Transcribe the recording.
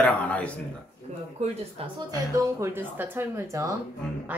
자랑 안 하겠습니다. 그 골드스타 소제동 골드스타 철물점.